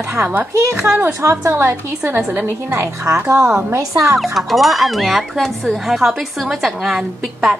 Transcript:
ถามว่าพี่คะหนูชอบจังเลยพี่ซื้อหนังสือเล่มนี้ที่ไหนคะก็ไม่ทราบค่ะ เพราะว่าอันเนี้ยเพื่อนซื้อให้เขาไปซื้อมาจากงาน Big Bad.